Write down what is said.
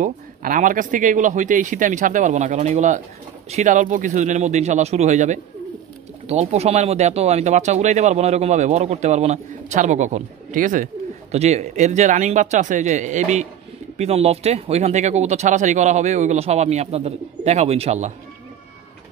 আর আমার কাছ থেকে এগুলো হইতে এই শীতে আমি ছাড়তে পারবো না, কারণ এগুলো শীত আর অল্প কিছুদিনের মধ্যে ইনশাল্লাহ শুরু হয়ে যাবে। তো অল্প সময়ের মধ্যে এত আমি তো বাচ্চা উড়াইতে পারবো না, এরকমভাবে বড় করতে পারবো না, ছাড়বো কখন, ঠিক আছে? তো যে এর যে রানিং বাচ্চা আছে যে এবি পিতন লফটে, ওইখান থেকে কবুতর ছাড়াছাড়ি করা হবে, ওইগুলো সব আমি আপনাদের দেখাবো ইনশাল্লাহ।